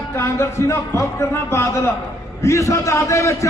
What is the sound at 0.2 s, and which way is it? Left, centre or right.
A man's voice, left.